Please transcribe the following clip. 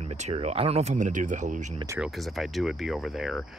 Material. I don't know if I'm going to do the Hollusion material because if I do, it'd be over there.